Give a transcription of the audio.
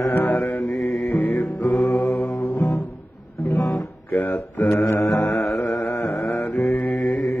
Αρνηθώ. Καταραρή.